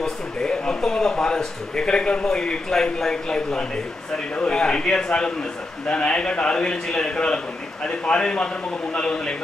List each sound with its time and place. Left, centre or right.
0.0 s a man's voice: centre